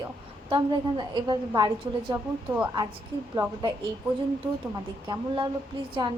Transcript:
তো আমরা এখানে এবার বাড়ি চলে যাব। তো আজকের ব্লগটা এই পর্যন্ত। তোমাদের কেমন লাগলো প্লিজ জানিও।